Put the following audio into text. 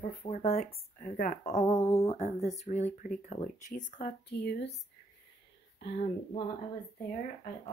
For $4, I've got all of this really pretty colored cheesecloth to use. While I was there, I